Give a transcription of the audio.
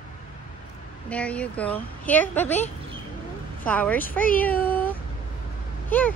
There you go. Here, baby. Flowers for you. Here.